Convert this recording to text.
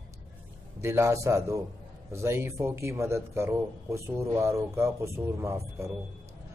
दिलासा दो, ज़ईफ़ों की मदद करो, कसूरवारों का कसूर माफ़ करो।